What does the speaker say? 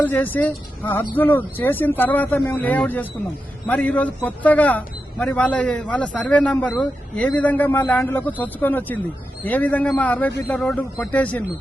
చేసి ఆ హద్దులు చేసిన తర్వాత మేము లేఅవుట్ చేసుకున్నాం. మరి ఈ రోజు కొత్తగా మరి వాళ్ళ సర్వే నంబరు ఏ విధంగా మా ల్యాండ్లకు చొచ్చుకొని వచ్చింది, ఏ విధంగా మా 60 ఫీట్ల రోడ్డు కొట్టేసిండ్రు.